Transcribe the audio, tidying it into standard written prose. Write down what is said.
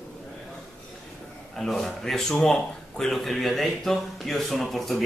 Allora, riassumo quello che lui ha detto. Io sono portoghese.